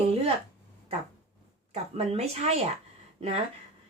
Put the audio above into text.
เลือกกับมันไม่ใช่อ่ะนะ